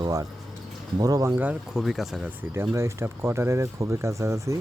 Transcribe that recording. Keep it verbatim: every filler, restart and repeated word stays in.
Word, মোড়াভাঙ্গার খুবই কাছাকাছি, Demra staff কোয়ার্টারের খুবই কাছাকাছি।